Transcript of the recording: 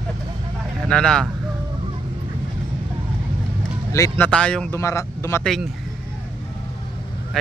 Ano na. Late na tayong dumating.